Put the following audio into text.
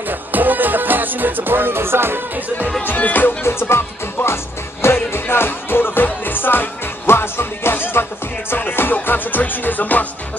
More than a passion, it's a burning desire. It's an energy that's built, it's about to combust. Ready to ignite, motivate and excite. Rise from the ashes like a phoenix on the field. Concentration is a must.